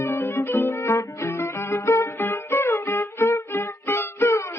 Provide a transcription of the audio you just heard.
(no speech)